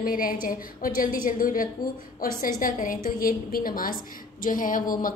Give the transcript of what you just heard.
में रह जाएं और जल्दी जल्दी रुकू और सजदा करें, तो ये भी नमाज जो है वो।